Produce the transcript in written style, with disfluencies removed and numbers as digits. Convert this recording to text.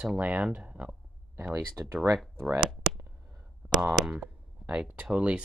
To land, at least a direct threat. I totally